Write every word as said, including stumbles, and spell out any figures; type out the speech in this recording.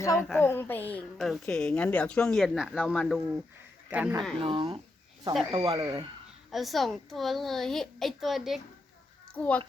เข้ากรงไปเอง โอเค งั้นเดี๋ยวช่วงเย็นน่ะ เรามาดูการหัดน้องสองตัวเลย เอาสองตัวเลยไอตัวเด็กกลัว